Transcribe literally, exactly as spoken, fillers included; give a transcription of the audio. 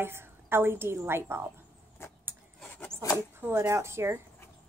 L E D light bulb. So let me pull it out here.